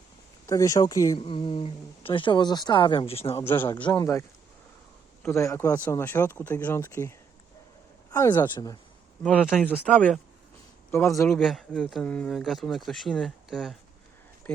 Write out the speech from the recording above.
Te wiesiołki częściowo zostawiam gdzieś na obrzeżach grządek. Tutaj akurat są na środku tej grządki, ale zobaczymy. Może część zostawię, bo bardzo lubię ten gatunek rośliny, te